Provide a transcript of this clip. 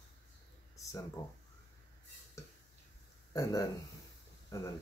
Simple. And then